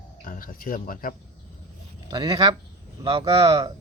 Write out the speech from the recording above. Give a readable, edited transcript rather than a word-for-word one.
เอาละครับเชื่อมก่อนครับ ตอนนี้นะครับเราก็